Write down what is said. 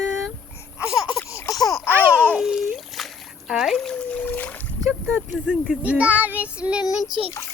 Ay. Ay. Çok tatlısın kızım. Bir daha resmimi çek.